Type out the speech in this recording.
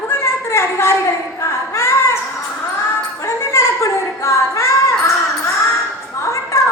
நலத்துறை அதிகாரிகள் இருக்காங்க, குழந்தை நலக்குழு இருக்காங்க, மாவட்ட.